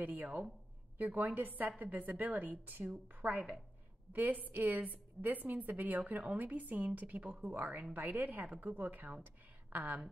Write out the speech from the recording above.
Video, you're going to set the visibility to private. This means the video can only be seen to people who are invited, have a Google account,